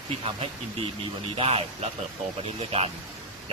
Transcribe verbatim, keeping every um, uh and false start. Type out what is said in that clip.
ที่ทำให้อินดีมีวันนี้ได้ และเติบโตไปได้ด้วยกัน